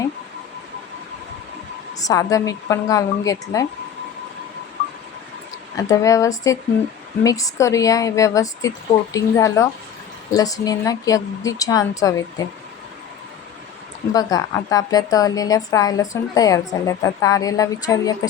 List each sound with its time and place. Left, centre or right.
2.0 s a woman's voice: centre
5.7 s a woman's voice: centre
14.1 s a woman's voice: centre